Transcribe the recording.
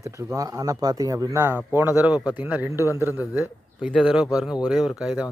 இருக்கோம். ஆனால் பார்த்தீங்க அப்படின்னா போன தடவை பார்த்தீங்கன்னா 2 வந்திருந்தது. இப்போ இந்த தடவை பாருங்கள், ஒரே ஒரு காய் தான்.